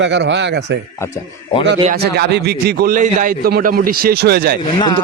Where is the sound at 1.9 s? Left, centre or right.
Right.